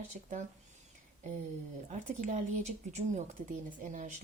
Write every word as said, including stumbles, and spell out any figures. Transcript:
Gerçekten e, artık ilerleyecek gücüm yok dediğiniz enerji.